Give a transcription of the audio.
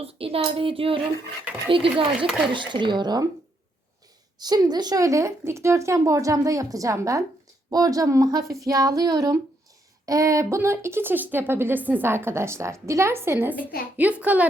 İlave ediyorum ve güzelce karıştırıyorum. Şimdi şöyle dikdörtgen borcamda yapacağım ben. Borcamımı hafif yağlıyorum. Bunu iki çeşit yapabilirsiniz arkadaşlar. Dilerseniz yufkaları